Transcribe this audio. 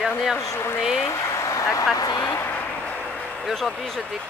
Dernière journée à Kratie et aujourd'hui je